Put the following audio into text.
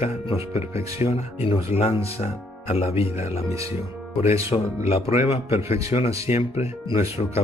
Nos perfecciona y nos lanza a la vida, a la misión. Por eso la prueba perfecciona siempre nuestro